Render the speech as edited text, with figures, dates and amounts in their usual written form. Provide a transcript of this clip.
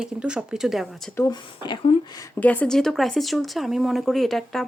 কিন্তু সব কিছু দেওয়া আছে। তো এখন গ্যাসের যেহেতু ক্রাইসিস চলছে, আমি মনে করি এটা একটা।